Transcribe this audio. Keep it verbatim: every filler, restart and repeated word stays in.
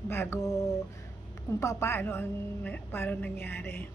Bago kung papaano ang paano nangyari.